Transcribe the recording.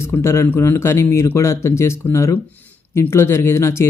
చేసుకుంటారు అనుకున్నాను, కానీ మీరు కూడా అర్థం చేసుకున్నారు. ఇంట్లో జరిగేది నా.